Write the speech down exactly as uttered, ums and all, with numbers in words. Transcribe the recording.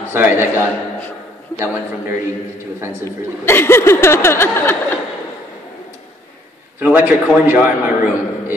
Sorry, that got, that went from nerdy to offensive really quick. An electric coin jar in my room.